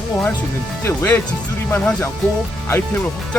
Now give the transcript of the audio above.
성공할 수 있는지, 이제 왜 집수리만 하지 않고 아이템을 확장.